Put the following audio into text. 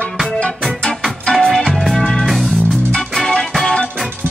(no speech)